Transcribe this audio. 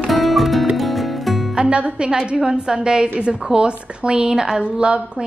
Another thing I do on Sundays is, of course, clean. I love cleaning.